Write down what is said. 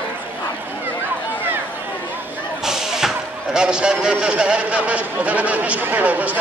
En gaat de strijd weer tussen de Heidekloppers en de Wieske.